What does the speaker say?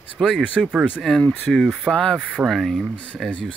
Split your supers into 5 frames, as you've